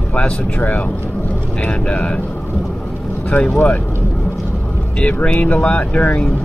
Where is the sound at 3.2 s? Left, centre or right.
Left.